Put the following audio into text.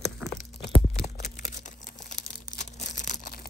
(no speech)